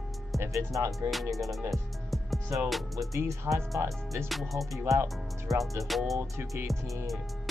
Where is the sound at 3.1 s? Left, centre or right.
Right.